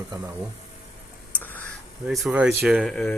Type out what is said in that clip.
Kanału. No i słuchajcie,